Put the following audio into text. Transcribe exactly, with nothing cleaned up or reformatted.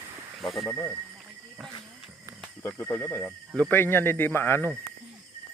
Baka naman. Kita-kita niya na yan. Lupain niya ni di maano.